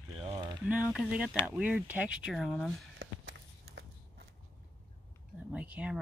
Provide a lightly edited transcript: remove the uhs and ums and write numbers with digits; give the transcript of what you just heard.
They are. No, because they got that weird texture on them that my camera.